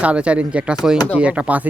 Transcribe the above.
4.5 ইঞ্চি, একটা 6 ইঞ্চি, একটা 5।